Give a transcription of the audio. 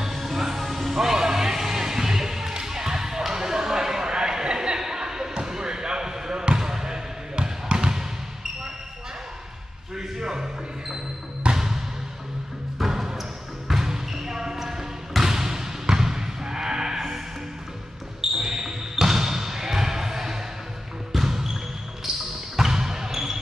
What? Oh. I was so much more accurate. That was drilling for our head to do that. 4-0? 3-0. 3-0. Yeah, what's happening? Nice pass. Nice. Yes.